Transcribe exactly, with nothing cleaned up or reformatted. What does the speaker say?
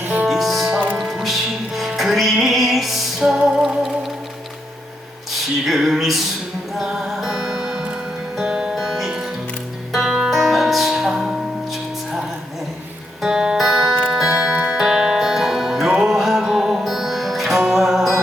있어, 도시 그림이 있어. 지금 이 순간이 난 참 좋다네. 고요하고 평화.